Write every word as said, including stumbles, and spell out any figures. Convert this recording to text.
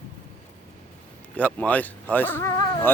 Yapma, hayır, hayır.